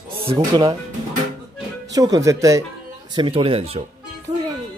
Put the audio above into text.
すごくない？翔くん絶対セミ取れないでしょ。取れる。